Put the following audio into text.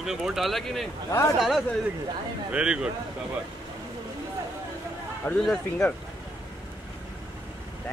तुमने वोट डाला कि नहीं? हाँ डाला सर, देखिए। वेरी गुड, शाबाश। Arjun sir finger.